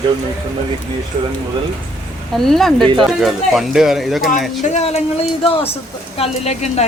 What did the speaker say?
ഉണ്ണികൃഷ്ണൻ, വിഘ്നേശ്വരൻ മുതൽ എല്ലാം ഉണ്ട് കേട്ടോ. പണ്ട് ഇതൊക്കെ പണ്ട് കാലങ്ങൾ ഈ ദോശ കല്ലിലൊക്കെ.